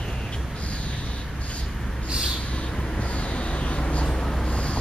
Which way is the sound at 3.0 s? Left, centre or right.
Left.